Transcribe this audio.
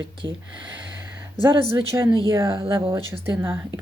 Житті. Зараз, звичайно, є левова частина і